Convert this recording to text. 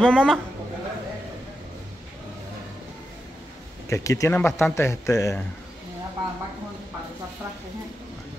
¿Cómo, mamá? Que aquí tienen bastantes,